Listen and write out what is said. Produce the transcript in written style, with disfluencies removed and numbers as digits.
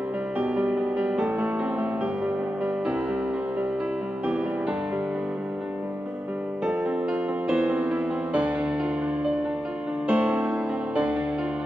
(no speech)